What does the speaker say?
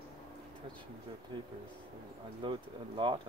Touching the papers. I load a lot.